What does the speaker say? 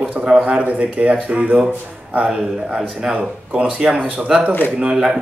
Puesto a trabajar desde que he accedido al Senado. Conocíamos esos datos de que no